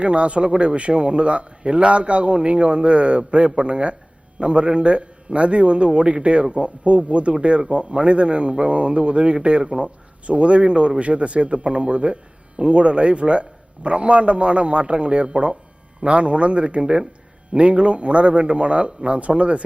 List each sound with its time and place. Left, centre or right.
0.0 s a man's voice: right